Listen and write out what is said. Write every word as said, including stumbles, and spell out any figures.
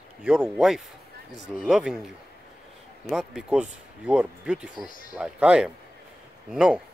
Your wife is loving you, not because you are beautiful like I am. No.